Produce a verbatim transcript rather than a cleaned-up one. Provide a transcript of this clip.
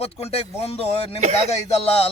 ಇಪ್ಪತ್ತು ಕುಂಟೆಗೆ ಬಂದು ನಿಮ್ಮ ಜಾಗ ಇದಲ್ಲ.